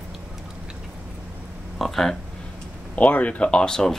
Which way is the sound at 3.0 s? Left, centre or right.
Left.